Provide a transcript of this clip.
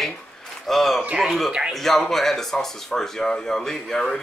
We're gonna do the y'all. We're gonna add the sauces first. Y'all lit? Y'all ready?